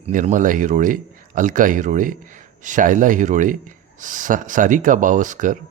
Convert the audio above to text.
Nirmala Hirole, Alka Hirole, Shaila Hirole, Sarika Bawaskar.